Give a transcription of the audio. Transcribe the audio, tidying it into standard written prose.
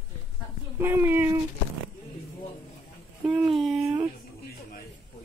Meow meow. Meow meow.